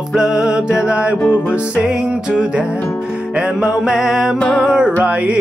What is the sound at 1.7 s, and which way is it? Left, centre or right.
Music, centre.